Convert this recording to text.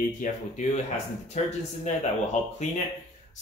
ATF will do. It has some detergents in there that will help clean it.